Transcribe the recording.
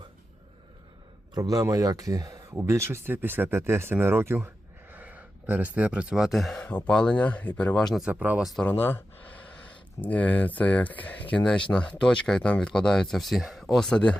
Проблема, як і у більшості, після 5-7 років перестає працювати опалення, і переважно це права сторона. Це як кінечна точка, і там відкладаються всі осади.